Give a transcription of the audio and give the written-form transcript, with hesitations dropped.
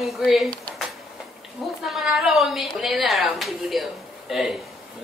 Hungry. Books no man allow me. When I around to do them. Hey.